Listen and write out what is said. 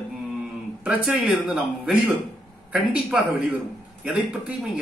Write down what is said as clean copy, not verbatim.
பிரச்சனையிலிருந்து நாம் வெளிவரும், கண்டிப்பாக வெளிவரும். எதை பற்றியும்.